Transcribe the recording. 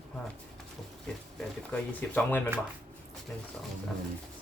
ห้าหกเจ็ดแปด 19 20 20,000 แม่นบ่ หนึ่ง สอง สาม